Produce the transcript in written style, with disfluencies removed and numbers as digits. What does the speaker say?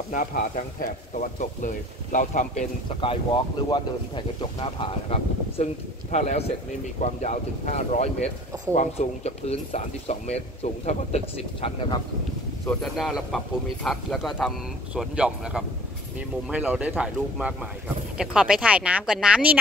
หน้าผาทางแถบตะวันตกเลย เราทำเป็นสกายวอล์กหรือว่าเดินแผ่นกระจกหน้าผานะครับ ซึ่งถ้าแล้วเสร็จนี่มีความยาวถึง 500 เมตร ความสูงจากพื้น 32 เมตร สูงเท่ากับตึก 10 ชั้นนะครับ ส่วนด้านหน้าเราปรับภูมิทัศน์แล้วก็ทำสวนหย่อมนะครับ มีมุมให้เราได้ถ่ายรูปมากมายครับ เดี๋ยวขอไปถ่ายน้ำก่อนน้ำนี่